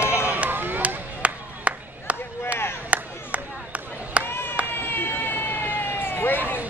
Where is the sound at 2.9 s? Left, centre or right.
Right.